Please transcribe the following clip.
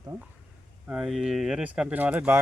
ఈ Aries company వాళ్ళది బాగా.